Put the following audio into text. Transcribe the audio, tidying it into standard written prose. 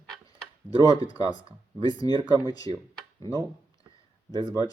Друга підказка. Вісьмірка мечів. Ну, десь бачите.